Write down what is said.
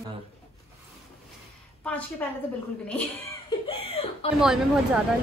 5 के पहले तो बिल्कुल भी नहीं। और मॉल में बहुत ज़्यादा।